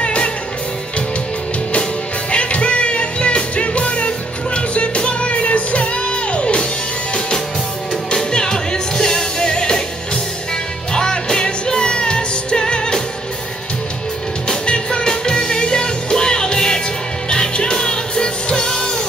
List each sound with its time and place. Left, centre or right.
0.0 s music: left
2.3 s music: left
10.9 s music: left
14.7 s music: left